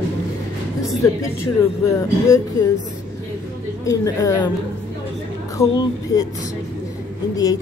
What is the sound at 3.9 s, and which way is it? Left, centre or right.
Speech, centre.